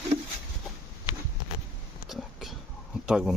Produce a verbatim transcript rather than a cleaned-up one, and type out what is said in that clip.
Так, отак воно.